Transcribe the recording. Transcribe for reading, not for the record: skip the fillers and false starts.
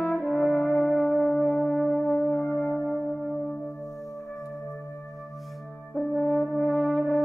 (no speech)